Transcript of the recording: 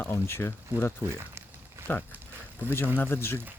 On cię uratuje. Tak. Powiedział nawet, że